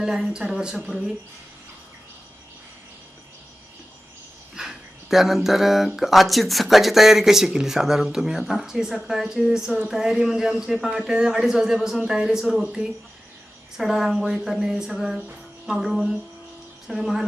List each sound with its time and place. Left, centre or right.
0.0 s speech: centre
4.5 s a sound: centre
6.0 s speech: centre